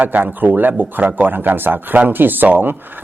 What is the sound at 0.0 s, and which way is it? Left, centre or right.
A man's voice, right.